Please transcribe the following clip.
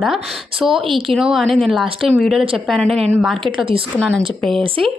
So ఈ quinoa అనేది నేను లాస్ట్ టైం వీడియోలో చెప్పానండి, నేను మార్కెట్లో తీసుకున్నానని చెప్పేసి.